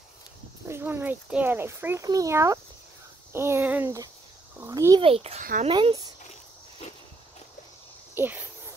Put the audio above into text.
There's one right there. They freak me out. And leave a comment if